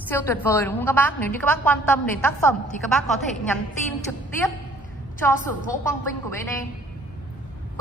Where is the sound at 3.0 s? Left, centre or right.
Centre.